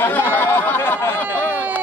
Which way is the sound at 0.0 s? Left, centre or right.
Left.